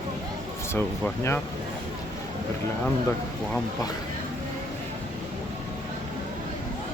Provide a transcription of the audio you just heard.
Все в вогнях, гірляндах, лампах.